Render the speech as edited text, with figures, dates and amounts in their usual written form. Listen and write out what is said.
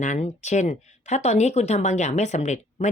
นั้น เช่น ถ้าตอนนี้คุณทำบางอย่างไม่สำเร็จไม่